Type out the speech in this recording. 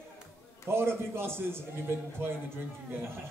Hold up your glasses if you've been playing the drinking game.